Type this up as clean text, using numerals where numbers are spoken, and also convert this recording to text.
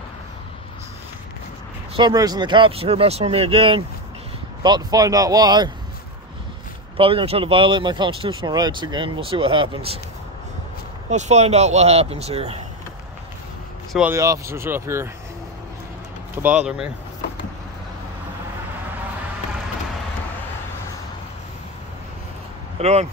For some reason the cops are here messing with me again. About to find out why. Probably going to try to violate my constitutional rights again. We'll see what happens. Let's find out what happens here. See why the officers are up here to bother me. How you doing?